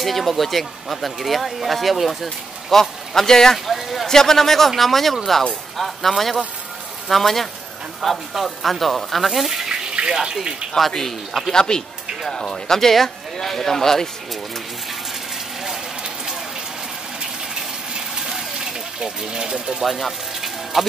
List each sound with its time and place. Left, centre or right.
0.0 s speech: centre
3.5 s speech: centre
4.1 s speech: centre
9.8 s water: right
10.9 s speech: centre
11.5 s speech: centre
18.1 s vehicle: centre
19.8 s a sound: centre